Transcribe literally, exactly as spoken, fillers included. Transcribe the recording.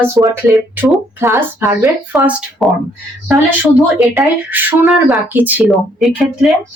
What left to plus ভার্বের first form. তাহলে শুধু এটাই শোনার বাকি ছিল। এক্ষেত্রে।